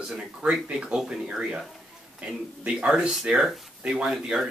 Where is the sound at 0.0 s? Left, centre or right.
Centre.